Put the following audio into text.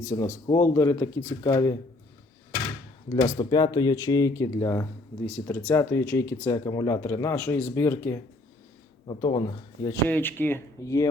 У нас холдери такі цікаві. Для 105 ячейки, для 230 ячейки, це акумулятори нашої збірки. Ото вон ячеєчки є.